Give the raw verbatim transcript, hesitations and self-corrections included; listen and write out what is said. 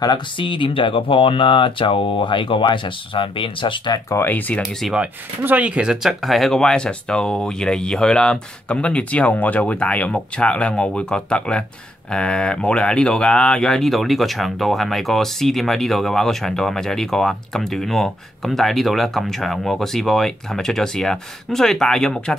係啦，C 點就係個 point 啦，就喺個 y-axis 上邊，such that 個 A C 等於 C B。咁所以其實即係喺個 y-axis 度移嚟移去啦。咁跟住之後我就會大約目測咧，我會覺得咧，誒冇理由喺呢度㗎。如果喺呢度呢個長度係咪個 C 點喺呢度嘅話，個長度係咪就係呢個啊？咁短喎，咁但係呢度咧咁長喎，個 C B 係咪出咗事啊？咁所以大約目測。